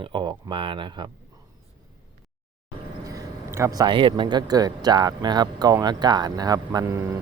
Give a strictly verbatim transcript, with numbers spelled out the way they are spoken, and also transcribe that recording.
ออกมานะครับ ครับสาเหตุมันก็เกิดจากนะครับกรองอากาศนะครับ มัน